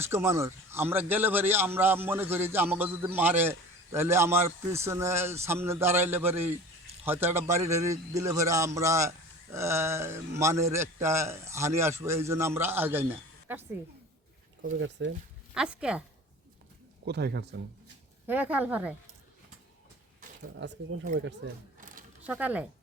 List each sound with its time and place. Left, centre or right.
0.0 s a man's voice: centre
14.8 s speech: right
15.5 s a woman's voice: centre
17.1 s speech: right
18.3 s a woman's voice: centre
20.6 s speech: right
21.8 s a sound: right
22.3 s a woman's voice: centre